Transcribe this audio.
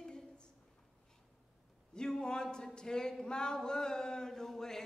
You want to take my word away.